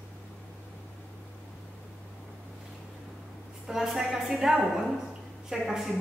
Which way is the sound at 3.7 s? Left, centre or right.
Centre.